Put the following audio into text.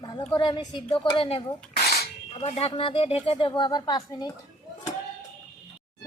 ভালো করে আমি সিদ্ধ করে নেব। আবার ঢাকনা দিয়ে ঢেকে দেবো আবার 5 মিনিট।